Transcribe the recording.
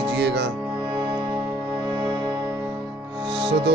कीजिएगा। सो।